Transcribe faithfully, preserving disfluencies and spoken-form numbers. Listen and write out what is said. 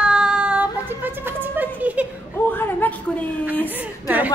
パチパチパチパチ。大原真紀子です。